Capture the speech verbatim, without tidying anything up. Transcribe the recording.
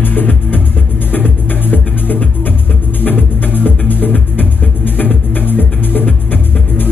(no speech)